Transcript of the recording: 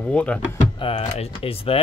Water is there.